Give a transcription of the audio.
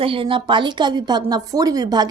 શહેરના પાલિકા વિભાગના ફૂડ વિભાગે.